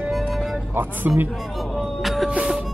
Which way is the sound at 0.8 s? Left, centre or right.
Right.